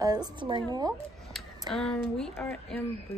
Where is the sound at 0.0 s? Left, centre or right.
Centre.